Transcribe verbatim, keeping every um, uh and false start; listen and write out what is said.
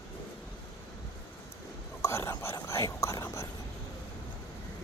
உட்கார்றான் பாருங்க, ஐ உட்கார்றான் பாருங்க.